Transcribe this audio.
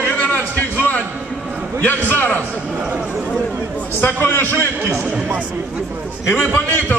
Генеральських звань, як зараз, з такою швидкістю. І ви помітили,